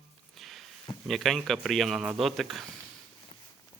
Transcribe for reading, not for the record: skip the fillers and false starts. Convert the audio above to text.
М'якенька, приємна на дотик.